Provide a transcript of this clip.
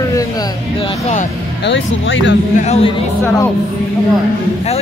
Than I thought. At least the light up, the LED setup. Oh, come on.